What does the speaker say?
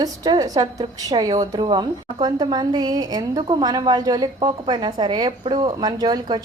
దుష్ట శత్రుక్షయో ధ్రువం. కొంతమంది ఎందుకు మనం వాళ్ళ జోలికి పోకపోయినా సరే ఎప్పుడు మన జోలికి.